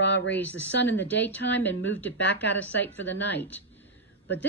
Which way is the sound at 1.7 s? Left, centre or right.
Left.